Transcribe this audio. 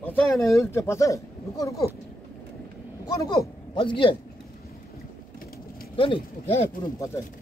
पचा है ना, एक तो पचा है। रुको, रुको। रुको, रुको, फंस गया है। तो नहीं, वो क्या है, पूरा पचा है।